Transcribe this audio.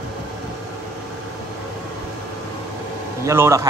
Zalo đặt.